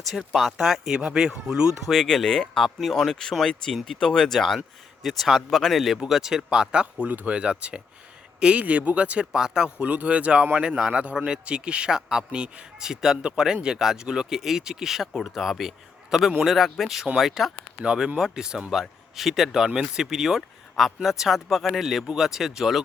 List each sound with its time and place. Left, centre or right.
0.5 s speech: centre
1.9 s speech: centre
2.6 s speech: centre
9.8 s speech: right
10.6 s speech: centre
11.0 s speech: right; by 17.5 s centre
17.8 s speech: centre